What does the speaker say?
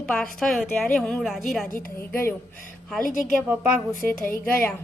Pass થયો ત્યારે હું રાજી રાજી થઈ ગયો. ખાલી જગ્યા પપ્પા ગુસ્સે થઈ ગયા.